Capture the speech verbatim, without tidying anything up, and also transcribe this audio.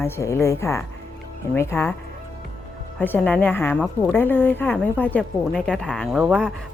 เฉยเลยค่ะ เห็นไหมคะ เพราะฉะนั้นเนี่ยหามาปลูกได้เลยค่ะ ไม่ว่าจะปลูกในกระถางหรือว่า